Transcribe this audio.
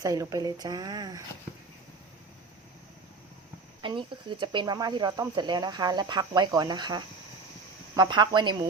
ใส่ลงไปเลยจ้า อันนี้ก็คือจะเป็นมาม่าที่เราต้มเสร็จแล้วนะคะ และพักไว้ก่อนนะคะ มาพักไว้ในหมู